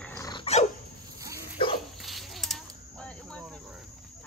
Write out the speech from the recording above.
Yeah, but it wasn't.